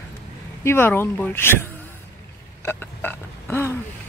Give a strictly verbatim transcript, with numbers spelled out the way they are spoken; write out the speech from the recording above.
И ворон больше.